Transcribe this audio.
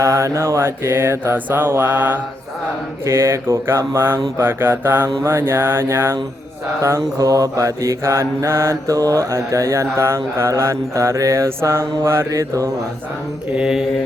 ยานะ วา cetasā vā, saṅghe kukammaṃ pakataṃ mayā yaṃ, saṅgho paṭiggaṇhatu accayantaṃ, kālantare saṃvarituṃ va saṅghe.